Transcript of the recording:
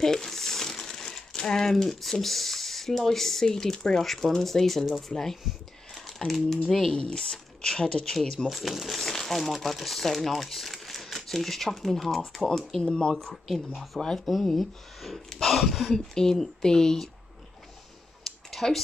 Pits, some sliced seeded brioche buns. These are lovely. And these cheddar cheese muffins. Oh my god, they're so nice. So you just chop them in half, put them in the microwave. Pop them in the toaster.